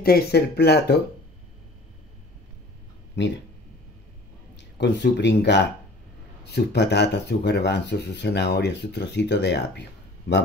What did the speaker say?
Este es el plato. Mira, con su pringá, sus patatas, sus garbanzos, sus zanahorias, sus trocitos de apio.